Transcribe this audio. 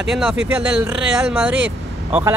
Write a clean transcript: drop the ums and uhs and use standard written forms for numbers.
Tienda oficial del Real Madrid. Ojalá.